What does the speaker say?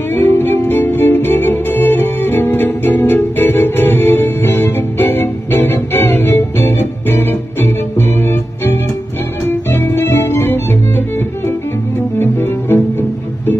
(no speech)